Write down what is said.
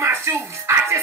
My shoes. I just